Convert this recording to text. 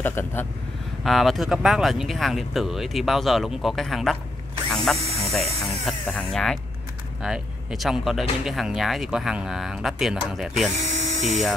Là cẩn thận. Và thưa các bác là những cái hàng điện tử ấy thì bao giờ nó cũng có cái hàng đắt, hàng rẻ, hàng thật và hàng nhái. Đấy, thì trong có đây những cái hàng nhái thì có hàng đắt tiền và hàng rẻ tiền. Thì